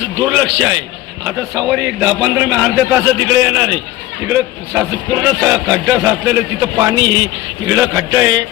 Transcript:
दुर्लक्ष आहे. आता सवारी एक 10-15 अर्ध्या तासात तिकडे येणार आहे. तिकडे पूर्ण खड्डा साचलेलं, तिथं पाणी आहे, इकडं खड्डा आहे.